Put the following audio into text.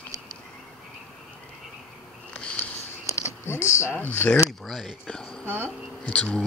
What is that? Very bright. Huh? It's